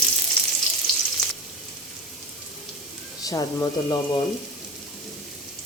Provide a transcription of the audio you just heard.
স্বাদ মতো লবণ।